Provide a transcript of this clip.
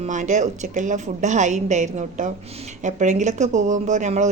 ഉമ്മാന്റെ ഉച്ചക്കെല്ലാം ഫുഡ് ആയി ഉണ്ടായിരുന്നു കേട്ടോ. എപ്പോഴെങ്കിലൊക്കെ പോകുമ്പോൾ നമ്മൾ.